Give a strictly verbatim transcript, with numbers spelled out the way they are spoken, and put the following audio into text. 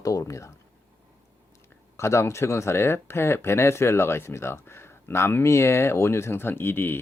떠오릅니다. 가장 최근 사례 페, 베네수엘라가 있습니다. 남미의 원유 생산 일 위.